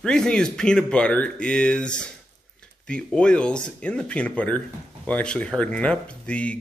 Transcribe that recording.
The reason you use peanut butter is the oils in the peanut butter will actually harden up the